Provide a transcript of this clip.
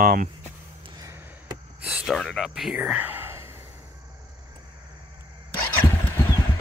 Start it up here.